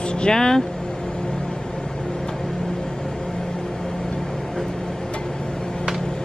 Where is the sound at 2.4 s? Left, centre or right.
Centre.